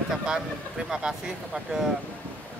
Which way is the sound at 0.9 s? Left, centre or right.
Centre.